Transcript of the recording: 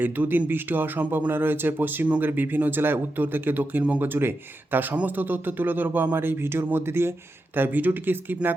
এই দুদিন বৃষ্টি হওয়ার সম্ভাবনা রয়েছে পশ্চিমবঙ্গের বিভিন্ন জেলায়, উত্তর থেকে দক্ষিণবঙ্গ জুড়ে। তার সমস্ত তথ্য তুলে ধরবো আমার এই ভিডিওর মধ্যে দিয়ে, তাই ভিডিওটিকে স্কিপ না।